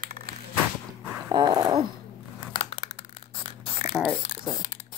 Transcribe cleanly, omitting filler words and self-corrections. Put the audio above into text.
Alright, so.